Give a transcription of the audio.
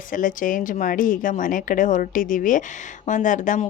ಎಲ್ಲ ಚೇಂಜ್ ಮಾಡಿ ಈಗ ಮನೆ ಕಡೆ ಹೊರಟಿದ್ದೀವಿ. ಒಂದು ಅರ್ಧ.